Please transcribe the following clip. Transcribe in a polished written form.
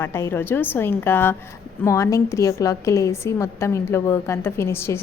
ఈరోజు. సో ఇంకా మార్నింగ్ 3 o'clockకి లేచి మొత్తం ఇంట్లో వర్క్ అంతా ఫినిష్ చేసి.